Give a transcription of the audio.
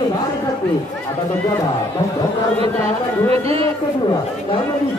Hari Sakti akan mencoba membongkar pertahanan di yang kedua. Namun di